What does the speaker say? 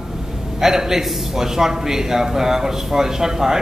At a place for a short time.